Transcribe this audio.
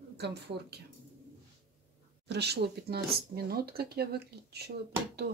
конфорке. Прошло 15 минут, как я выключила плиту.